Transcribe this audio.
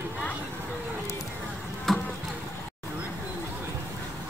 (no speech)